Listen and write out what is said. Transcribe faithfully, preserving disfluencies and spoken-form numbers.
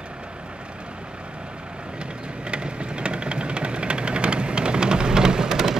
(no speech)